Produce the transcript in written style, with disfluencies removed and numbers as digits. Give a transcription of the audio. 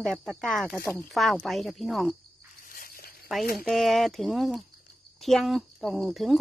แบบตะกร้าก็ต้องฟ้าวไปจ้ะพี่น้อง ไปตั้งแต่ถึงเที่ยงต้องถึง